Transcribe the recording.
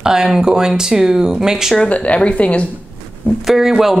I'm going to make sure that everything is very well